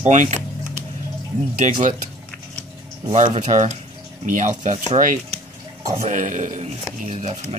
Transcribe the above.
Boink, Diglett, Larvitar, Meowth, that's right. Koffing. Needed that for my